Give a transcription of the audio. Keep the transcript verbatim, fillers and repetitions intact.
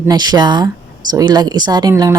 Na siya. So ilag isa rin lang.